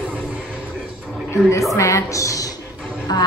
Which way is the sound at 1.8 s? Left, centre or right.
Left.